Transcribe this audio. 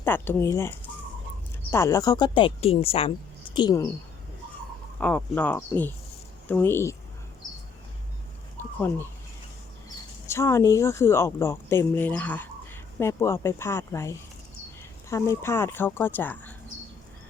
ตัดตรงนี้แหละ ตัดแล้วเขาก็แตกกิ่งสามกิ่ง ออกดอกนี่ ตรงนี้อีก ทุกคนนี่ ช่อนี้ก็คือออกดอกเต็มเลยนะคะ แม่ปูเอาไปพาดไว้ ถ้าไม่พาดเขาก็จะ